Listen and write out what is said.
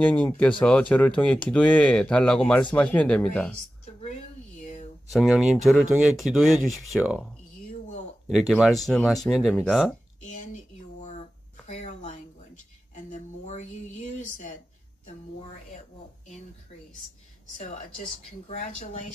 성령님께서 저를 통해 기도해 달라고 말씀하시면 됩니다. 성령님, 저를 통해 기도해 주십시오. 이렇게 말씀하시면 됩니다. In your prayer language, and the more you use it, the more it will increase. So just congratulations.